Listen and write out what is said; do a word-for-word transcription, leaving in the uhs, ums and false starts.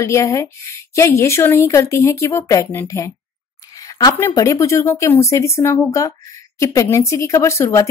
लिया है या ये शो नहीं करती हैं कि वो प्रेग्नेंट हैं। आपने बड़े बुजुर्गों के मुंह से भी सुना होगा कि प्रेगनेंसी की खबर शुरुआती।